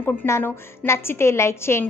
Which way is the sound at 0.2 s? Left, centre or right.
Left.